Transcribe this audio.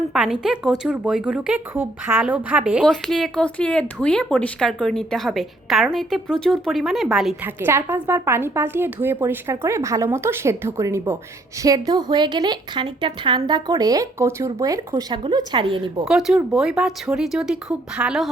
পানিতে কচুর বইগুলোকে খুব ভালোভাবে কষলিয়ে কষলিয়ে ধুয়ে পরিষ্কার করে নিতে হবে, কারণ এতে প্রচুর পরিমাণে বালি থাকে। 4-5 বার পানি পাল্টিয়ে ধুয়ে পরিষ্কার করে ভালো মতো সেদ্ধ করে নিব। সেদ্ধ হয়ে গেলে খানিকটা ঠান্ডা করে কচুর বইয়ের খোসাগুলো ছাড়িয়ে নিব। কচুর বই বা ছড়ি যদি খুব ভালো